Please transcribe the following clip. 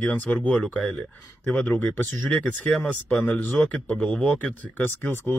Gyvens varguolių kailyje. Tai va, draugai, pasižiūrėkit schemas, paanalizuokit, pagalvokit, kas kils.